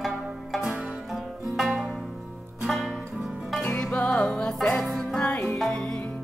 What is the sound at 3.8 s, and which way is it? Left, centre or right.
Music, centre.